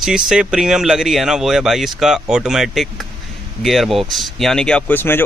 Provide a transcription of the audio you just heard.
चीज़ से प्रीमियम लग रही है ना, वो है भाई इसका automatic gear box, यानी कि आपको इसमें जो